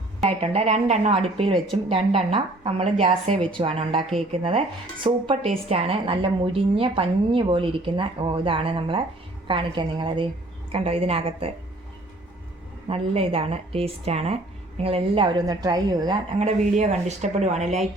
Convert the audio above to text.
ആയിട്ടുണ്ട്. രണ്ടെണ്ണം അടുപ്പിൽ വെച്ചും രണ്ടെണ്ണം നമ്മൾ ഗ്യാസേ വെച്ചുമാണ് ഉണ്ടാക്കിയിരിക്കുന്നത്. സൂപ്പർ ടേസ്റ്റാണ്. നല്ല മുരിഞ്ഞ പഞ്ഞ് പോലെ ഇരിക്കുന്ന ഇതാണ് നമ്മളെ കാണിക്കാൻ. നിങ്ങളത് കണ്ടോ, ഇതിനകത്ത് നല്ല ഇതാണ്, ടേസ്റ്റാണ്. നിങ്ങളെല്ലാവരും ഒന്ന് ട്രൈ ചെയ്യുക. ഞങ്ങളുടെ വീഡിയോ കണ്ട് ഇഷ്ടപ്പെടുവാണ് ലൈക്ക്.